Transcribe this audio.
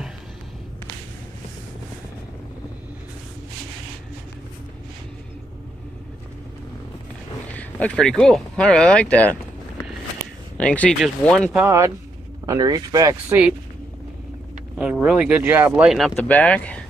Looks pretty cool. I really like that. You can see just one pod under each back seat. A really good job lighting up the back.